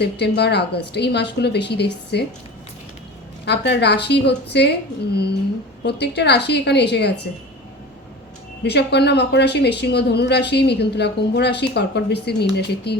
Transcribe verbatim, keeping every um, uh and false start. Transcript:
September, August, এই মাসগুলো বেশি দেখছে। আপনার রাশি হচ্ছে, প্রত্যেকটা রাশি এখানে এসে গেছে, বৃষভ, কন্যা, মকর রাশি, মেষ, সিংহ, ধনু রাশি, মিথুন, তুলা, কুম্ভ রাশি, কর্কট, বৃশ্চিক, মীন রাশি। তিন।